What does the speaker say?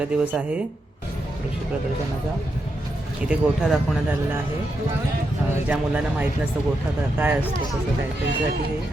दिवस आहे कृषी प्रदर्शनाचा. इथे गोठा दाखवण्यात आलेला आहे. ज्या मुलांना माहीत नसतं गोठा काय असतो, कसं काय, त्यांच्यासाठी हे.